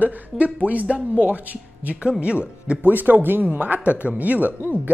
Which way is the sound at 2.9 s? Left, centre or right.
Right.